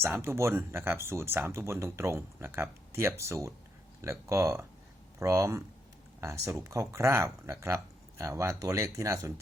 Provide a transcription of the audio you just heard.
3 ตัวบนนะครับสูตร 3 ตัวบนตรงๆนะครับเทียบสูตรแล้วก็พร้อม สรุปคร่าวๆนะครับว่าตัวเลขที่น่าสน